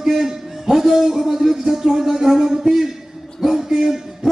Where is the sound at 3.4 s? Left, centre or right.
Centre.